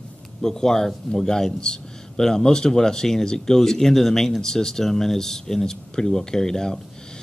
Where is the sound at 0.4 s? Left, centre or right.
Centre.